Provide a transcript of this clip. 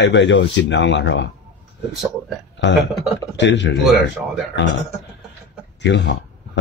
一辈就紧张了，是吧？无所谓，嗯，真是多点少点。嗯，挺好。